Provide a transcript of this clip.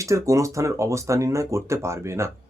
কোনো স্থানের অবস্থান নির্ণয় করতে পারবে না।